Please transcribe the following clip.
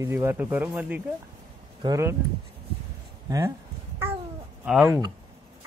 બીજી વાતો કરો મદિકા, કરો ને. હે આવું.